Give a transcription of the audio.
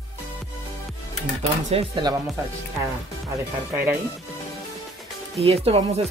Entonces se la vamos a dejar caer ahí. Y esto vamos a